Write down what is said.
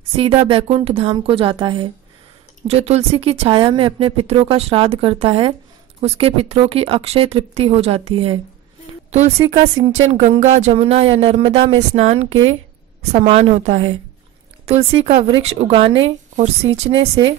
सीधा बैकुंठ धाम को जाता है। जो तुलसी की छाया में अपने पितरों का श्राद्ध करता है उसके पितरों की अक्षय तृप्ति हो जाती है। तुलसी का सिंचन गंगा, जमुना या नर्मदा में स्नान के समान होता है। तुलसी का वृक्ष उगाने और सींचने से।